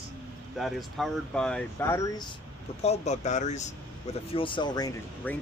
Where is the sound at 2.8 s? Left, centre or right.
Left.